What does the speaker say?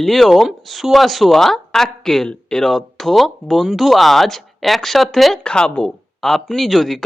লিওম সুয়া সুয়া আক্কেল, এর অর্থ বন্ধু আজ একসাথে খাবো। আপনি যদি।